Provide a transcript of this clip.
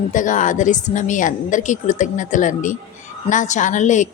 ఇంతగా ఆదరిస్తున్న మీ అందరికీ కృతజ్ఞతలండి. నా ఛానల్లో.